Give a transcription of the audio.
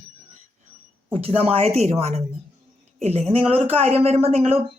ഉചിതമായ തീരുമാനം. ഇല്ലെങ്കിൽ നിങ്ങളൊരു കാര്യം വരുമ്പോൾ നിങ്ങൾ